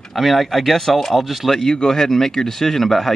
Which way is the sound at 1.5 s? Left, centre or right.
Centre.